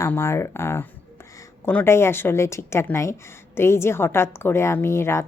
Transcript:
আমার কোনোটাই আসলে ঠিকঠাক নাই। তো এই যে হঠাৎ করে আমি রাত